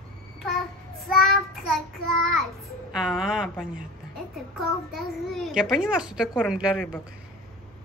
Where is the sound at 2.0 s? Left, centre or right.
Right.